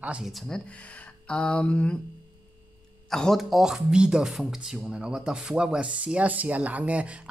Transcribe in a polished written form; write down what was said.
Weiß ich jetzt nicht. Hat auch wieder Funktionen, aber davor war sehr, sehr lange.